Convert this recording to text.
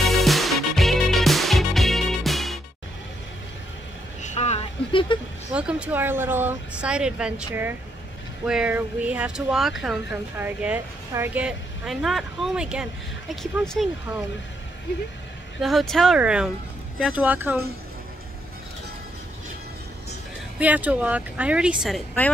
Hot. Welcome to our little side adventure where we have to walk home from Target. Target, I'm not home again. I keep on saying home. The hotel room. We have to walk home. We have to walk. I already said it. Why am